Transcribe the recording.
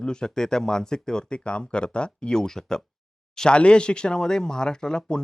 शकते, त्या मानसिकतेवरती काम करता येऊ शकतं. शालेय शिक्षणामध्ये महाराष्ट्राला पुन्हा.